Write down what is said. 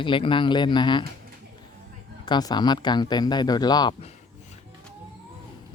ล็กๆนั่งเล่นนะฮะ ก็สามารถกางเต็นท์ได้โดยรอบ